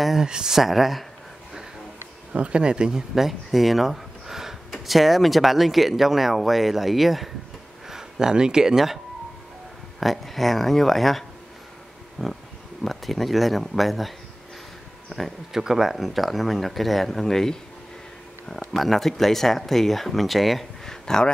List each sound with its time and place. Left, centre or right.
0.2 s speech: centre
0.6 s speech: centre
2.3 s speech: right
3.2 s a sound: centre
4.8 s speech: centre
7.9 s speech: centre
12.2 s a sound: centre
12.8 s speech: centre
15.5 s speech: centre
18.7 s speech: centre
20.8 s a sound: centre